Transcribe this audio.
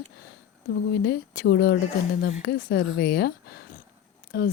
നമുക്ക് പിന്നെ ചൂടോടെ തന്നെ നമുക്ക് സെർവ് ചെയ്യാം.